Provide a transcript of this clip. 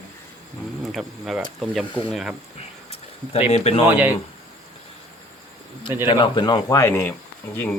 ครับแล้วก็ต้มยำกุ้งเนี่ยครับ แต่นี่เป็นน่อง หม้อใหญ่เป็นจะได้ แต่น้องเป็นน่องควายนี่ยิ่ง